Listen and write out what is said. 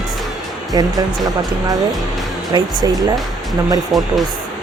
என்ட்ரன்ஸில் பார்த்தீங்கன்னாவே ரைட் சைடில் இந்த மாதிரி ஃபோட்டோஸ்.